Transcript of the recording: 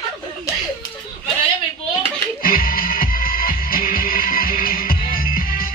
Madaya may buhok.